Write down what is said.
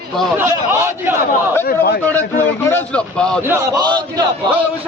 জিন্দাবাদ।